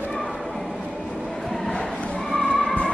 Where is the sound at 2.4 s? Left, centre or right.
Left.